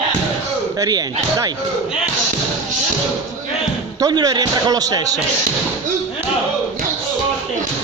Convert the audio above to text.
E rientra, dai. Toglilo e rientra con lo stesso.